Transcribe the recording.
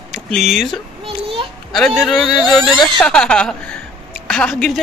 Please. अरे दे दो, दे दो, दे दो। हाँ, गिर जाए।